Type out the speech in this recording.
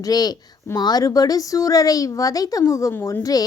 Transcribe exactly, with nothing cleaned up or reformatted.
மாறுபடு சூரரை வதைத்த முகம் ஒன்றே.